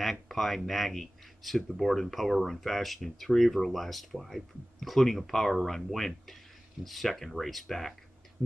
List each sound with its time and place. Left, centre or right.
0.0 s speech: centre